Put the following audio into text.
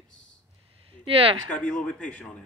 Yeah. Just got to be a little bit patient on that.